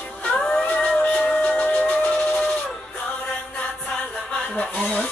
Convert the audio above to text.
We're almost.